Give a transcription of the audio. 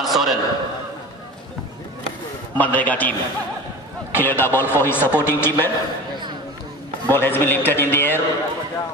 Soren, Manrega team. Clear the ball for his supporting teammate. Ball has been lifted in the air.